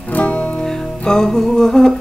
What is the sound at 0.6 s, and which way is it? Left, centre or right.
Music, centre.